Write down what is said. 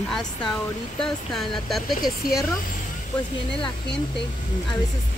Hasta ahorita, hasta en la tarde que cierro, pues viene la gente. A veces.